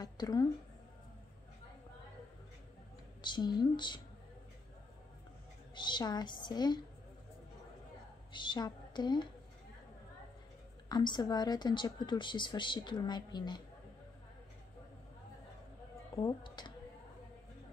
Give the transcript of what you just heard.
4, 5, 6, 7. Am să vă arăt începutul și sfârșitul mai bine. 8.